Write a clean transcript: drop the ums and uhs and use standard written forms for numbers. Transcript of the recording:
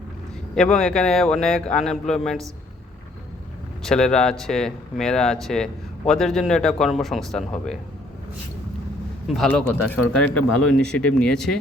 এবং এখানে অনেক আনএমপ্লয়মেন্টস ছেলেরা আছে, মেয়েরা আছে, ওদের জন্য এটা কর্মসংস্থান হবে। ভালো কথা, সরকার একটা ভালো ইনিশিয়েটিভ নিয়েছে।